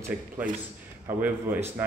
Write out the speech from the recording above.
Take place. However, it's not.